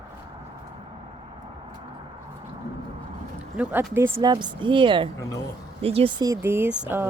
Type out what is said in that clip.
Look at these, loves, here. I know. Did you see this?